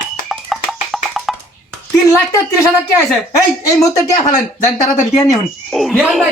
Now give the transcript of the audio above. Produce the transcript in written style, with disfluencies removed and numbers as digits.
3,33,000 টাকা আছে। এই মুহূর্তে টিয়া ফেলেন, যান তাড়াতাড়ি টিয়া নিয়ে হন। ভাই।